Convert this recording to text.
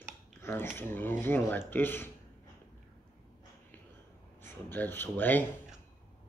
Nice and easy like this. So that's the way.